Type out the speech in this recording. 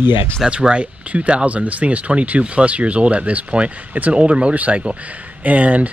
EX. That's right, 2000. This thing is 22 plus years old at this point. It's an older motorcycle. And